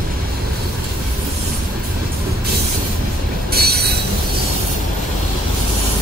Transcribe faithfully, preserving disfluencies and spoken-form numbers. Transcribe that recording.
(no speech)